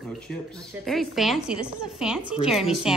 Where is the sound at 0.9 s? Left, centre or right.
Centre.